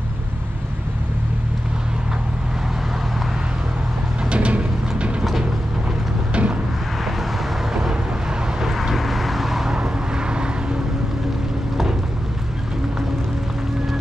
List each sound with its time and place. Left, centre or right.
4.3 s music: right
6.3 s vehicle: right
7.7 s vehicle: centre
9.8 s vehicle: centre